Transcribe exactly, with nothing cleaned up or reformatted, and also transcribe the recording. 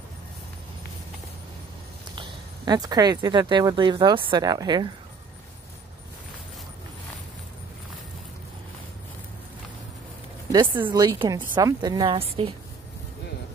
That's crazy that they would leave those sit out here. This is leaking something nasty. Yeah.